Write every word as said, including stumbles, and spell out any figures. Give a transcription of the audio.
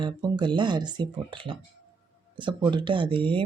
பொங்கலில் அரிசி போட்டுடலாம். ஸோ போட்டுட்டு அதே.